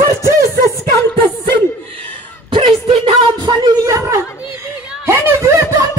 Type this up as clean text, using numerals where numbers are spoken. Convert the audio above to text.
Vir Jesus kan te sien. Prys die naam van die Here. En die woord.